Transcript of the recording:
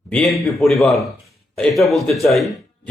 BNP পরিবার এটা বলতে চাই।